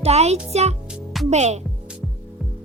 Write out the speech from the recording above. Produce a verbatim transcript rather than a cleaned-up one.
Читається Б.